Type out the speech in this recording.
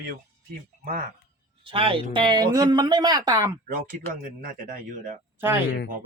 วิวที่มาก ใช่ แต่เงินมันไม่มากตาม เราคิดว่าเงินน่าจะได้เยอะแล้ว ใช่ พอ